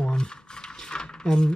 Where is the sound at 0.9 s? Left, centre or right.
Centre.